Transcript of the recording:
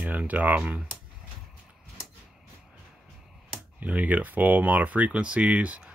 And you know, you get a full amount of frequencies.